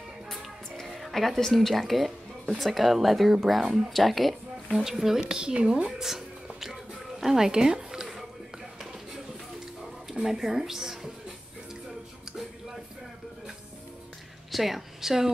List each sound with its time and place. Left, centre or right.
0.3 s music: centre
2.5 s speech: centre
4.8 s a woman's voice: centre
5.2 s speech: right
6.6 s a sound: centre
10.2 s a woman's voice: centre
14.5 s speech: centre